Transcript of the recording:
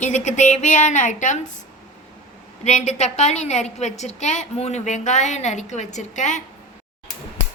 இதுக்கு தேவையான ஐட்டம்ஸ்: 2 தக்காளி நறுக்கி வச்சுருக்கேன், 3 வெங்காயம் நறுக்கி வச்சுருக்கேன்.